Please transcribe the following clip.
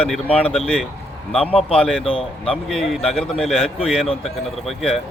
ನಿರ್ಮಾಣದಲ್ಲಿ ನಮ್ಮ ಪಾಲೇನು, ನಮಗೆ ಈ ನಗರದ ಮೇಲೆ ಹಕ್ಕು ಏನು ಅಂತಕ್ಕನ್ನೋದ್ರ ಬಗ್ಗೆ.